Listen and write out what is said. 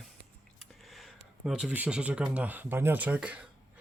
No oczywiście jeszcze czekam na baniaczek.